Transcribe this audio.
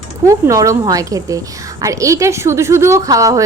খুব নরম হয় খেতে। আর এইটা শুধু শুধুও খাওয়া হয়ে।